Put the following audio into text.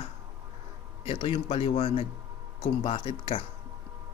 Ito yung paliwanag kung bakit ka.